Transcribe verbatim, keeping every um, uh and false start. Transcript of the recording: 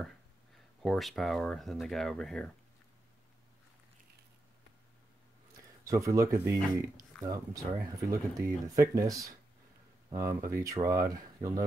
horsepower than the guy over here. So if we look at the, oh, I'm sorry, if we look at the, the thickness um, of each rod, you'll notice.